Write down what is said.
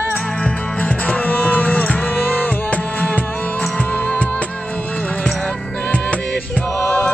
Öffne die Schleuse.